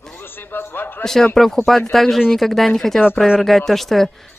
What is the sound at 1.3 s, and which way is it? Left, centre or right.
Speech, centre.